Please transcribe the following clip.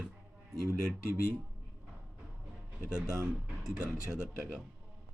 ইউলেড TV, এটার দাম 43,000 টাকা।